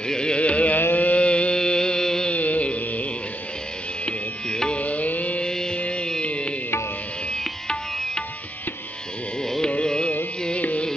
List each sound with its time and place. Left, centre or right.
0.1 s carnatic music: left
0.4 s carnatic music: left
0.9 s a sound: left
1.2 s a sound: left
2.3 s music: left
4.0 s music: left
4.7 s music: left
5.4 s music: centre
5.8 s music: left
7.6 s music: centre
9.4 s carnatic music: centre